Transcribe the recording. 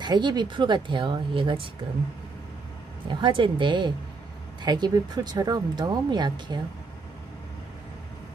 달개비 풀 같아요. 얘가 지금 화제인데 달개비 풀처럼 너무 약해요.